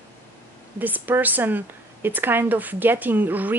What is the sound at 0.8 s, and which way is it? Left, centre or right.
Speech, right.